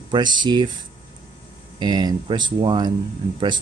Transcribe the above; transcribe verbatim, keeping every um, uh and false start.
Press shift and press one and press.